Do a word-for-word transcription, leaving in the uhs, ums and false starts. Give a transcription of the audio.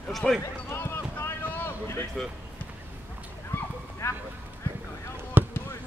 Und spring! Und Wechsel.